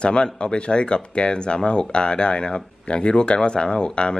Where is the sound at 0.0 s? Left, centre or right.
Left.